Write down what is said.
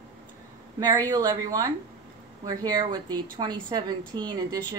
Merry Yule, everyone. We're here with the 2017 edition.